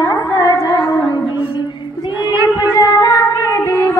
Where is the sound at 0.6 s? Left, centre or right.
Left.